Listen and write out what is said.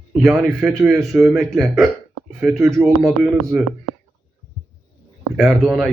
Yani FETÖ'ye sövmekle FETÖ'cü olmadığınızı Erdoğan'a